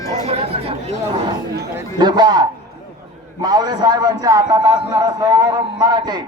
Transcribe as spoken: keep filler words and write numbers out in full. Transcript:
हे पहा, मावळे साहेबांच्या हातात असणारा सौर मराठे.